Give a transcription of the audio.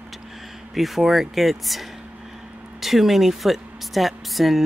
Before it gets too many footsteps and